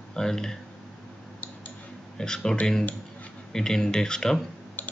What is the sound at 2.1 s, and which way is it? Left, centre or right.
Speech, centre.